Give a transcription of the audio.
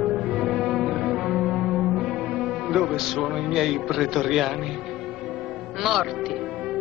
Dove sono i miei pretoriani? Morti.